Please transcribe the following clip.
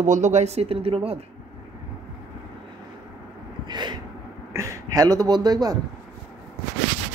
बोल दो गाइस से इतने दिनों बाद, हेलो तो बोल दो एक बार।